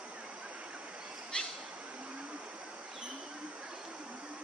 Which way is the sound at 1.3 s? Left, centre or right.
Left.